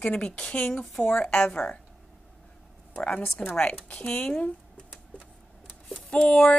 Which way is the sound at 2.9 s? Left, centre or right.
Left.